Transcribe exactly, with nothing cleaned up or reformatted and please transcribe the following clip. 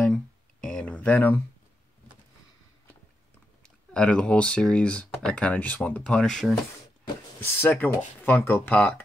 And Venom. Out of the whole series, I kinda just want the Punisher. The second Funko Pop.